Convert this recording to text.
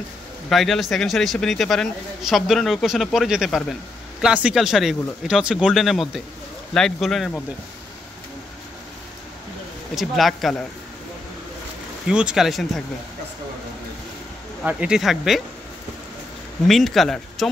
Bridal second sari হিসেবে নিতে পারেন, সব ধরনের ওকেশনে পরে যেতে পারবেন। ক্লাসিক্যাল শাড়ি এগুলো। এটা হচ্ছে গোল্ডেনের মধ্যে, লাইট গোল্ডেনের মধ্যে। এটি black colour, huge collection থাকবে। আর এটি থাকবে মিন্ট কালার।